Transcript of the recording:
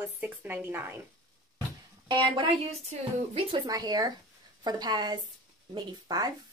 Was $6.99. And what I used to retwist my hair for the past maybe 5